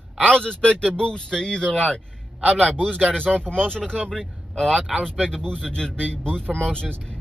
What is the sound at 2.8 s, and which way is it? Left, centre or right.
Speech, centre.